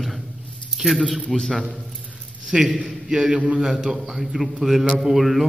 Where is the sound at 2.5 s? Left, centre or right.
Centre.